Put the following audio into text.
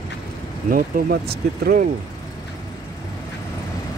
No too much petrol.